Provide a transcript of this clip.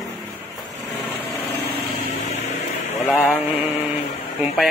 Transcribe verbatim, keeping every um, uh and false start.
Walang kumpay.